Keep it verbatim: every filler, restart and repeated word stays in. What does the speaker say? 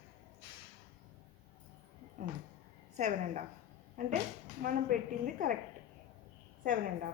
Seven and half అంటే మనం పెట్టింది correct seven and half.